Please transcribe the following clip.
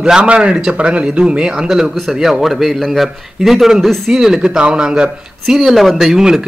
கிளாமரா நடித்த படங்கள் எதுவுமே அந்த அளவுக்கு சரியா ஓடவே இல்லைங்க. இதை தொடர்ந்து சீரியலுக்கு தாவுனாங்க. சீரியல்ல வந்த இவங்களுக்கு